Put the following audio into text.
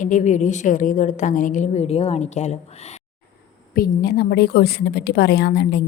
എന്റെ video share ചെയ്ത് കൊടുത്താൽ അങ്ങനെയെങ്കിലും വീഡിയോ കാണിക്കാമല്ലോ. പിന്നെ നമ്മുടെ ഈ കോഴ്സിനെ പറ്റി പറയുകയാണെന്നുണ്ടെങ്കിൽ.